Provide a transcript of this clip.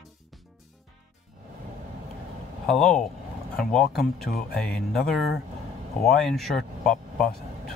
Hello, and welcome to another Hawaiian Shirt